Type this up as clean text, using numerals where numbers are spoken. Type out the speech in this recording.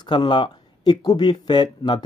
Khan la eku bi fat na.